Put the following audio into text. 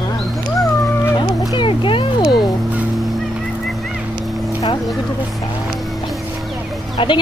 Oh, look at her go. Oh, looking to the side. I think.